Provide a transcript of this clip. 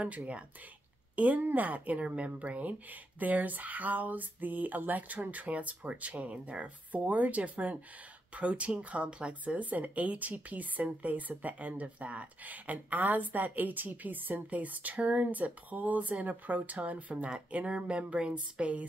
In that inner membrane, there's housed the electron transport chain. There are four different protein complexes and ATP synthase at the end of that. And as that ATP synthase turns, it pulls in a proton from that inner membrane space.